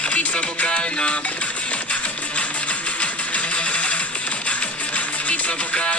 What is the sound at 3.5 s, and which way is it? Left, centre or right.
Music, left.